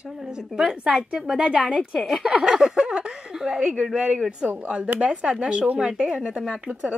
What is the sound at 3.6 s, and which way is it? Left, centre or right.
Speech, right.